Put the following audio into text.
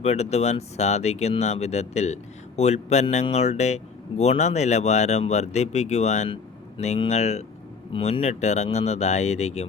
പ്പെടുത്തുവാൻ സാധിക്കുന്ന വിധത്തിൽ ഉൽപ്പന്നങ്ങളുടെ ഗുണനിലവാരം വർദ്ധിപ്പിക്കുവാൻ നിങ്ങൾ മുന്നിട്ടിറങ്ങുന്നതായിരിക്കും.